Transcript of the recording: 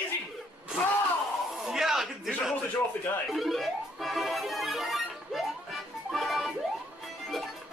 Easy! Oh! Yeah, I can do that. You should also show off the guy.